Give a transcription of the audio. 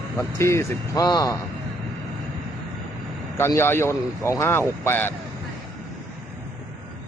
วันที่ 15 กันยายน 2568